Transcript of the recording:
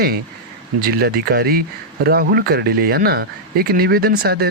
जिल्हाधिकारी राहुल कर्डिले यांना एक निवेदन सादर.